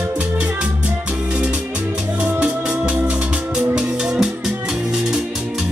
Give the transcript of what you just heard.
Muy atrevido y por mis cariños.